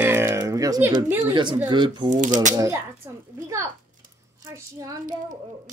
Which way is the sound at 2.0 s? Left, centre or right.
Right.